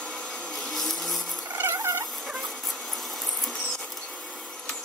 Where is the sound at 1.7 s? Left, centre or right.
Right.